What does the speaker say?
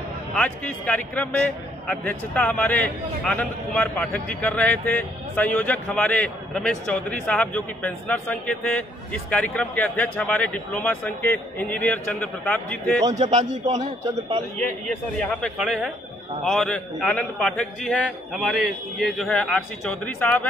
आज के इस कार्यक्रम में अध्यक्षता हमारे आनंद कुमार पाठक जी कर रहे थे, संयोजक हमारे रमेश चौधरी साहब जो कि पेंशनर संघ के थे। इस कार्यक्रम के अध्यक्ष हमारे डिप्लोमा संघ के इंजीनियर चंद्र प्रताप जी थे। कौन से जी कौन है चंद्रपाल? ये सर यहाँ पे खड़े हैं और आनंद पाठक जी हैं हमारे, ये जो है आरसी चौधरी साहब हैं।